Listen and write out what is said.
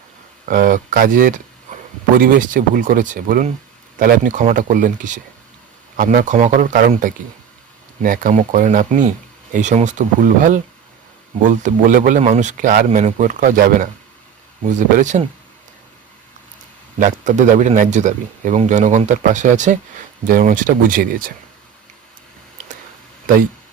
কাজের পরিবেশ যে ভুল করেছে বলুন, তাহলে আপনি ক্ষমাটা করলেন কিসে? আপনার ক্ষমা করার কারণটা কি? ন্যাকামো করেন আপনি। এই সমস্ত ভুলভাল বলে বলে মানুষকে আর ম্যানিপুলেট করা যাবে না, বুঝতে পেরেছেন? ডাক্তারদের দাবিটা ন্যায্য দাবি এবং জনগণ তার পাশে আছে, জনগণ সেটা বুঝিয়ে দিয়েছে। তাই।